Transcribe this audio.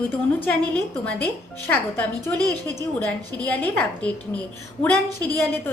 With অনু চ্যানেলে তোমাদের স্বাগত। আমি চলে এসেছি উড়ান সিরিয়ালের আপডেট নিয়ে। উড়ান সিরিয়ালে তো